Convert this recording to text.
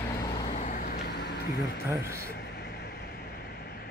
Tiger Tires.